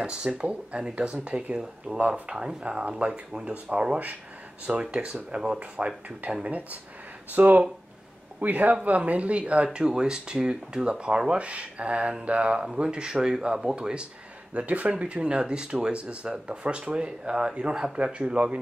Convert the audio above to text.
And simple, and it doesn't take a lot of time, unlike Windows PowerWash. So it takes about 5 to 10 minutes. So we have mainly two ways to do the PowerWash, and I'm going to show you both ways. The difference between these two ways is that the first way, you don't have to actually log in.